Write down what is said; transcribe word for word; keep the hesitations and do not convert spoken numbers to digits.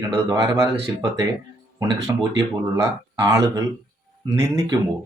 ദ്വാരപാലക ശില്പത്തെ ഉണ്ണികൃഷ്ണൻ പോറ്റിയെ പോലുള്ള ആളുകൾ നിന്ദിക്കുമ്പോൾ.